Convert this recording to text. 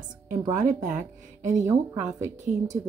And brought it back, and the old prophet came to the